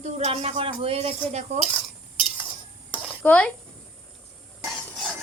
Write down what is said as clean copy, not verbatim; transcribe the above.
রান্না করা হয়ে গেছে দেখো। কই?